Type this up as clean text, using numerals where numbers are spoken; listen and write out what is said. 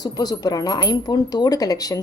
சூப்பரான ஐம்பொன் தோடு கலெக்ஷன்.